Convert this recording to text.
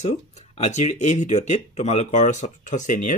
আজিৰ এই ভিডিঅ'টিত তোমালোকৰ চতুৰ্থ শ্ৰেণীৰ।